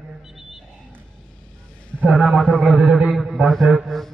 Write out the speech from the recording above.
Sarna Master Club Jajodi versus.